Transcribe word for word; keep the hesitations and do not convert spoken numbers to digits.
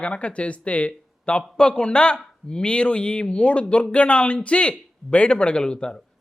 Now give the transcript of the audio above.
గనక చేస్తే తప్పకుండా మీరు ఈ మూడు దుర్గణాల నుంచి బయటపడగలుగుతారు.